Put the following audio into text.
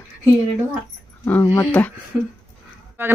2 ಮತ್ತೆ.